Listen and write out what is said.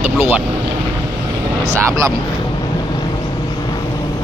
ตำรวจ 3 ลำ